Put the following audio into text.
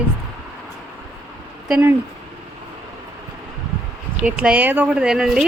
తినండి, ఇట్లా ఏదో ఒకటి తినండి.